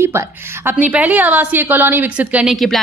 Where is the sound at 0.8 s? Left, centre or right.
Right.